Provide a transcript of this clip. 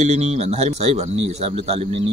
लिने भन्दाखेरि है भन्ने हिसाबले तालिम लिने।